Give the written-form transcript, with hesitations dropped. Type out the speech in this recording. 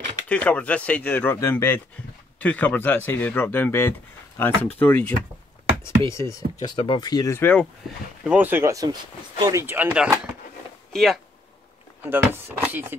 Two cupboards this side of the drop down bed, two cupboards that side of the drop down bed, and some storage spaces just above here as well. You've also got some storage under here, under this seated.